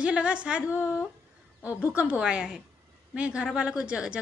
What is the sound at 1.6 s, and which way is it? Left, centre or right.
A woman's voice, centre.